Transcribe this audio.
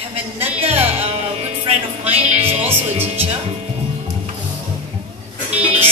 I have another good friend of mine who's also a teacher, who